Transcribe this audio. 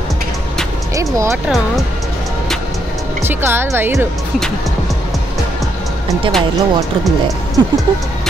ఏ వాటరా? కాదు, వైరు. అంటే వైర్లో వాటర్ ఉంది.